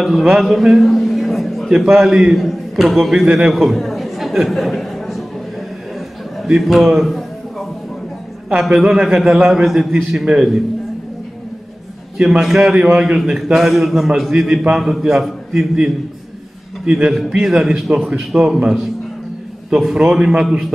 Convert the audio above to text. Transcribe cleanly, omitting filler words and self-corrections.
Τους βάζουμε και πάλι προκοπή δεν έχουμε. Λοιπόν, απ' εδώ να καταλάβετε τι σημαίνει. Και μακάρι ο Άγιος Νεκτάριος να μας δίδει πάντοτε αυτήν την ελπίδα εις τον Χριστό μας, το φρόνημα του.